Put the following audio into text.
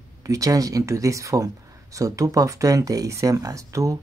We change into this form. So 2 power of 20 is same as 2.